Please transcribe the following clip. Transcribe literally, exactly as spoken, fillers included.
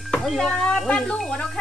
对呀，半路我都看。